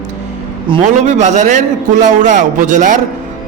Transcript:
মৌলভীবাজারের কুলাউড়া উপজেলার